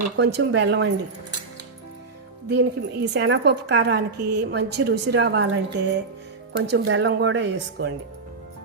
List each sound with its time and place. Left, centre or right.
0.2 s a woman's voice: right
2.5 s a woman's voice: right